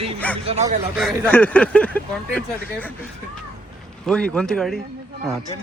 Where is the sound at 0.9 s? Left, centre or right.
Centre.